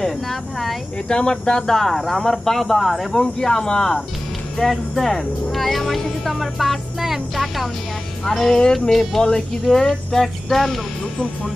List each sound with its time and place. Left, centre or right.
0.0 s speech: centre
1.0 s speech: centre
1.8 s speech: centre
3.2 s speech: centre
4.6 s speech: centre
8.3 s speech: centre